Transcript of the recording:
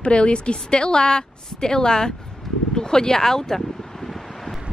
Preliesky. Stella, Stella, tu chodia auta.